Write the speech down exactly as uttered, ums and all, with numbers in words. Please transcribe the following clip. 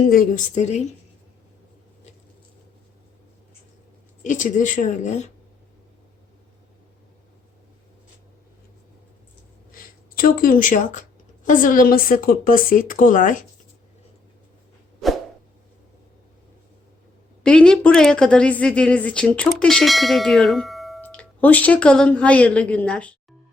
De göstereyim. İçi de şöyle. Çok yumuşak. Hazırlaması basit, kolay. Beni buraya kadar izlediğiniz için çok teşekkür ediyorum. Hoşça kalın, hayırlı günler.